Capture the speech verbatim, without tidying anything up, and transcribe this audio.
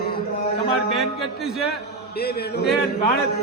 તમારી બેન કેટલી છે? બે બહેનો. બેન ભાણેજ.